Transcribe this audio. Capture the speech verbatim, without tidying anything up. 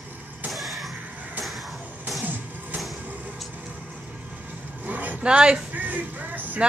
Knife!